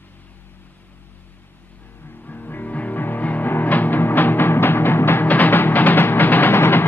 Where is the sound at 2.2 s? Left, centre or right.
Left.